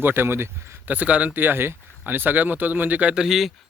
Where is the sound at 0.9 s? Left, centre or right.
Right.